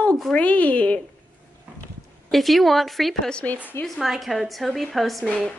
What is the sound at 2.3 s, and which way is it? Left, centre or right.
Speech, centre.